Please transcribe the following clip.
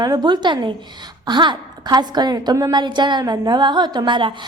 ભૂલતા નહીં. હા, ખાસ કરીને તમે મારી ચેનલમાં નવા હો તો મારા